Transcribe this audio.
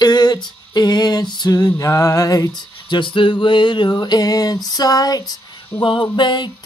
It ends tonight. Just a little insight won't make.